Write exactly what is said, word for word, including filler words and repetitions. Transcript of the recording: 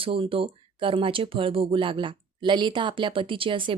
होऊन तो कर्माचे फळ भोगू लागला. ललिता आपल्या पतीचे असे.